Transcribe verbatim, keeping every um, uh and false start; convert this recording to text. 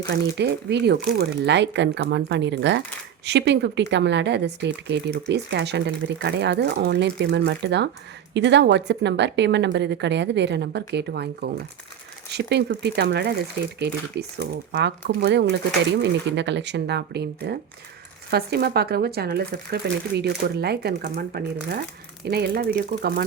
பண்ணிவிட்டு வீடியோக்கு ஒரு like and comment பண்ணிடுங்க. ஷிப்பிங் ஃபிஃப்டி தமிழ்நாடு, அது ஸ்டேட்டுக்கு eighty rupees. Cash on delivery கிடையாது, ஆன்லைன் பேமெண்ட் மட்டும் தான். இதுதான் WhatsApp number. Payment number இது கிடையாது, வேறு நம்பர் கேட்டு வாங்கிக்கோங்க. Shipping fifty Tamil Nadu, அது ஸ்டேட்டுக்கு eighty rupees. So பார்க்கும்போதே உங்களுக்கு தெரியும் இன்றைக்கி இந்த கலெக்ஷன் தான் அப்படின்ட்டு. ஃபஸ்ட் டைமாக பார்க்குறவங்க சேனலை சப்ஸ்கிரைப் பண்ணிவிட்டு வீடியோக்கு ஒரு like and comment பண்ணிடுங்க. ஏன்னா எல்லா வீடியோக்கும் கமெண்ட்.